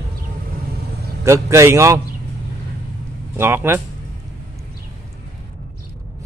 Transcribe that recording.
Cực kỳ ngon, ngọt nữa.